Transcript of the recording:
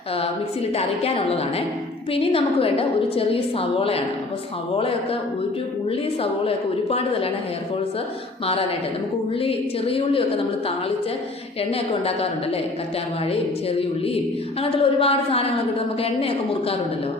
മിക്സിയിലിട്ട് അരയ്ക്കാനുള്ളതാണ്. അപ്പോൾ ഇനി നമുക്ക് വേണ്ട ഒരു ചെറിയ സവോളയാണ്. അപ്പോൾ സവോളയൊക്കെ ഒരു ഉള്ളി സവോളയൊക്കെ ഒരുപാട് നല്ലതാണ് ഹെയർ ഫോൾസ് മാറാനായിട്ട്. നമുക്ക് ഉള്ളി, ചെറിയ ഉള്ളിയൊക്കെ നമ്മൾ താളിച്ച് എണ്ണയൊക്കെ ഉണ്ടാക്കാറുണ്ടല്ലേ? കറ്റാർവാഴയും ചെറിയ ഉള്ളിയും അങ്ങനത്തെ ഒരുപാട് സാധനങ്ങളൊക്കെ ഇട്ട് നമുക്ക് എണ്ണയൊക്കെ മുറുക്കാറുണ്ടല്ലോ.